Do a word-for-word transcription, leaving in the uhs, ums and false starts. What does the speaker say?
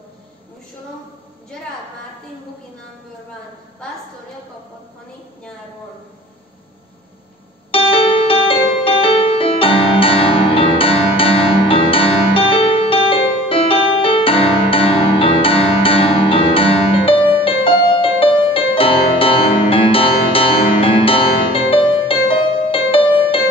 Műsorom Gerard Martin Boogie Number One, Pásztor Jakab otthoni Nyár van.